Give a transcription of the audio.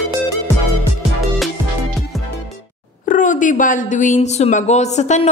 Rudy Baldwin sumagot sa tanong.